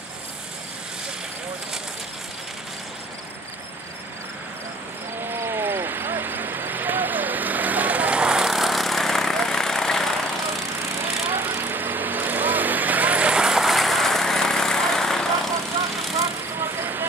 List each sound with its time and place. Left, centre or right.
5.3 s vehicle: right; by 10.3 s centre
11.3 s vehicle: right; by 13.6 s centre
13.6 s vehicle: centre